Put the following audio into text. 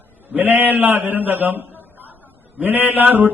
விலையில்லா விருந்தகம், விலையில்லா.